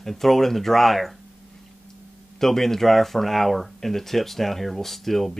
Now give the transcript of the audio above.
and throw it in the dryer. They'll be in the dryer for an hour and the tips down here will still be.